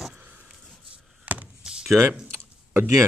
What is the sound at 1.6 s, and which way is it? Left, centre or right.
Door, centre.